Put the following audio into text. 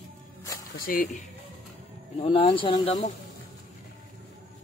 Kasi inuunahan siya ng damo.